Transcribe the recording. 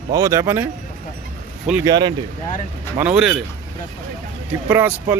బాగోదా పని? Full guarantee. మన ఊరేది? తిప్రాస్పల్లి.